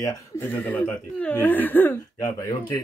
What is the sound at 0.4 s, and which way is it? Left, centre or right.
A man's voice, left.